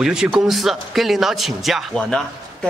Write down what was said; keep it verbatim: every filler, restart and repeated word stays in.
我就去公司跟领导请假。我呢，带。